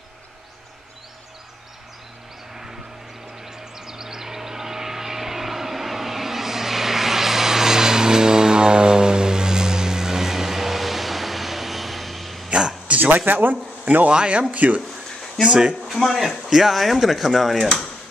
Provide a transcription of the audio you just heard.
Yeah, did you like that one? No, I am cute. You know See? What? Come on in. Yeah, I am going to come on in.